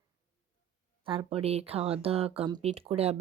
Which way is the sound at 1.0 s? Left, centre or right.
Right.